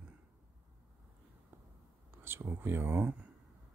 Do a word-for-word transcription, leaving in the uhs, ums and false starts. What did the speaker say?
가져오고요.